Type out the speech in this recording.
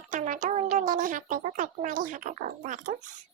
Tomato ಉಂಡುಂಡೆನೆ ಹಾಕಬೇಕು, cut ಮಾಡಿ ಹಾಕಕ್ಕೆ ಹೋಗ್ಬಾರ್ದು.